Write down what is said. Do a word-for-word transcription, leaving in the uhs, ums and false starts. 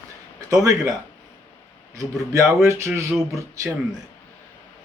Kto wygra? Żubr biały czy żubr ciemny?